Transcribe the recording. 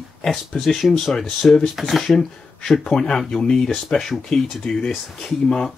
S position, sorry, the service position. Should point out you'll need a special key to do this, the Keymark